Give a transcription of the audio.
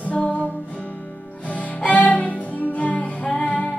Soul, everything I had.